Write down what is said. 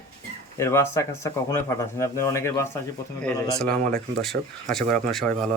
এর বাচ্চা কাচ্চা কখনোই ফাটাচ্ছে না। আপনার অনেকের বাচ্চা আসে প্রথমে। আসসালামু আলাইকুম দর্শক, আশা করি আপনারা সবাই ভালো।